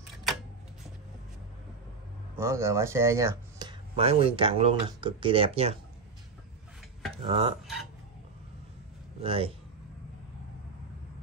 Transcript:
Đó, G3C nha. Máy nguyên cặn luôn nè, cực kỳ đẹp nha. Đó. Đây.